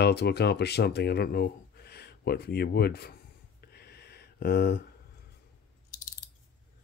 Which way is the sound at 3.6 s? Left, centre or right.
Left.